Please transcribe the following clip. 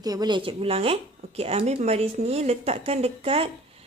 Okey, boleh cikgu ulang eh. Okey, ambil pembaris ni, letakkan dekat.